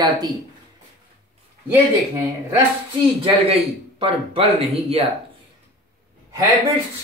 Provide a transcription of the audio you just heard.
जाती। ये देखें, रस्सी जल गई पर बल नहीं गया। हैबिट्स।